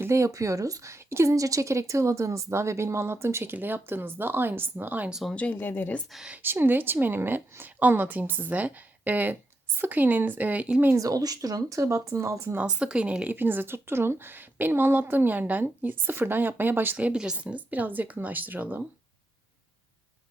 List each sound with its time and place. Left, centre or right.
0.1 s speech: right
5.3 s speech: left
5.5 s speech: left
6.4 s a woman's voice: right
10.9 s speech: right
12.6 s speech: centre
13.3 s a woman's voice: right
17.1 s speech: centre
17.3 s a woman's voice: right